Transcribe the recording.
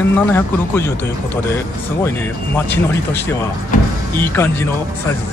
1760ということで、すごいね、街乗りとしてはいい感じのサイズ。